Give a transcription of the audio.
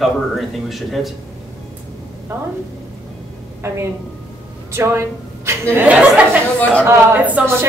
Cover or anything we should hit? I mean, join. Yes. It's so much.